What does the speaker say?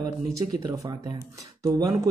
और नीचे की तरफ आते हैं तो 1 को।